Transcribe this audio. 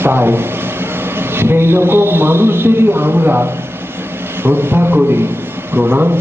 তাই সেই রকম মানুষদেরই আমরা শ্রদ্ধা করি, প্রণাম।